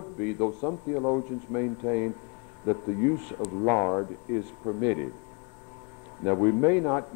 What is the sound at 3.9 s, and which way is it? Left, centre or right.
Speech, centre.